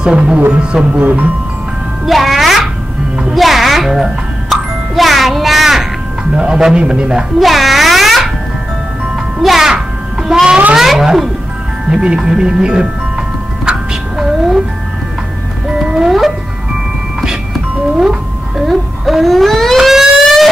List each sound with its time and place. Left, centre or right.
0.0 s speech: centre
0.9 s speech: right
2.0 s music: centre
6.3 s speech: centre
7.3 s music: centre
9.4 s speech: centre
13.7 s music: centre
15.8 s music: centre
18.7 s siren: centre